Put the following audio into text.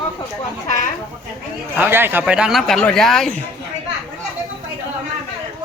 เอายายเข้าไปดังน้ำกันรถยาย